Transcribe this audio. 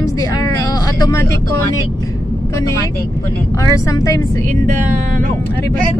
They are automatic connect. Automatic connect. Or sometimes in the No. ribbon.